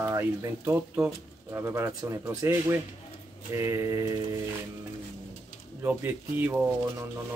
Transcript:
Il 28, la preparazione prosegue. L'obiettivo non